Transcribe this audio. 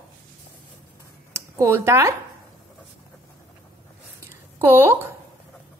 Coal tar, coke.